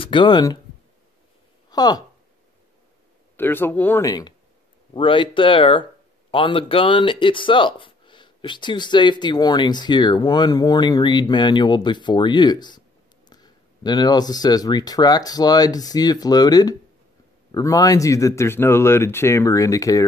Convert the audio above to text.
Gun, huh, there's a warning right there on the gun itself. There's two safety warnings here. One, warning, read manual before use. Then it also says retract slide to see if loaded. Reminds you that there's no loaded chamber indicator.